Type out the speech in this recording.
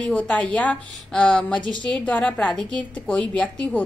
होता है या मजिस्ट्रेट द्वारा प्राधिकृत कोई व्यक्ति।